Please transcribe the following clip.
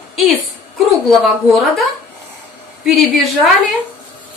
Из круглого города перебежали.